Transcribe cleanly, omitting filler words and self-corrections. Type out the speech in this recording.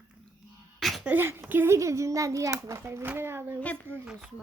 Kesinlikle BİM'den değil arkadaşlar. BİM'den aldığımız. Hep bunu diyorsun.